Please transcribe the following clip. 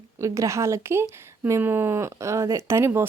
విగ్రహాలకి మేము అదే తని.